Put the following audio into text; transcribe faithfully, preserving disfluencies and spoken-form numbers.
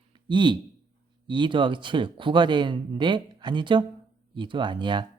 이, 이 더하기 칠, 구가 되는데 아니죠? 이도 아니야.